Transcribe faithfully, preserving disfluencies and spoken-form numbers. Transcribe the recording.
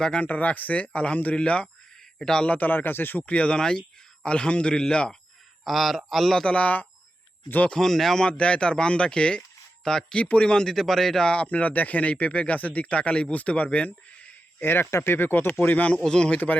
বাগানটা রাখছে, আলহামদুলিল্লাহ। এটা আল্লাহ তালার কাছে শুক্রিয়া জানাই, আলহামদুলিল্লাহ। আর আল্লাহ তালা যখন নেয়ামত দেয় তার বান্দাকে, তা কি পরিমাণ দিতে পারে এটা আপনারা দেখেন, এই পেঁপে গাছের দিক তাকালেই বুঝতে পারবেন এর একটা পেঁপে কত পরিমাণ ওজন হইতে পারে।